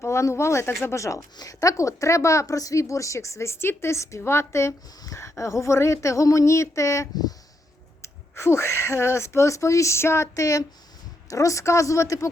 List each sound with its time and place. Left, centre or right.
0.0 s speech: left
8.0 s speech: left